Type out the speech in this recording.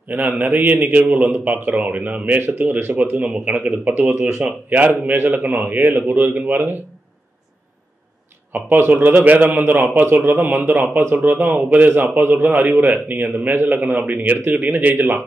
ஏன்னா நிறைய நிகழ்வுகள் வந்து பார்க்குறோம் அப்படின்னா மேஷத்துக்கும் ரிஷபத்துக்கும் நம்ம கணக்கெடுத்து 10 10 வருஷம் யாருக்கு மேஷ லக்கணம் 7ல் குரு இருக்குன்னு பாருங்கள். அப்பா சொல்கிறத வேத மந்திரம், அப்பா சொல்கிறத மந்திரம், அப்பா சொல்கிறதான் உபதேசம், அப்பா சொல்கிறதான் அறிவுரை. நீங்கள் அந்த மேஷ லக்கணம் அப்படி நீங்கள் எடுத்துக்கிட்டீங்கன்னா ஜெயிச்சிடலாம்.